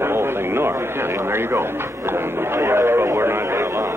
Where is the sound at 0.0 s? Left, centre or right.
Right.